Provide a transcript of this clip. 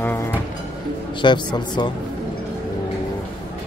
شايف صلصة.